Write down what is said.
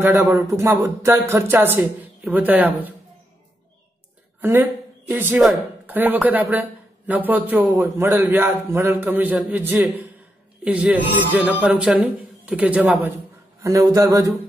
ગાડા ભાડું, ટૂંકમાં બધા ખર્ચા છે એ બધા આ બાજુ. અને એ સિવાય ઘણી વખત આપણે નફો થયો હોય, મળેલ વ્યાજ, મળેલ કમિશન, એ જે નફા નુકસાનની તો કે જમા બાજુ અને ઉધાર બાજુ.